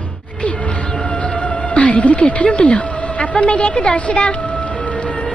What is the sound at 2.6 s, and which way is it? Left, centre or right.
Speech, left.